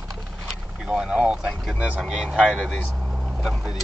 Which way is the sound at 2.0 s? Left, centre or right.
Centre.